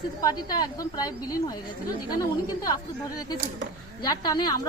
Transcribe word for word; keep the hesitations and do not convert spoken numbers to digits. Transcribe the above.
পার্টিটা একদম প্রায় বিলীন হয়ে গেছিল, যেখানে উনি কিন্তু আস্ত ধরে রেখেছিল, যার টানে আমরা।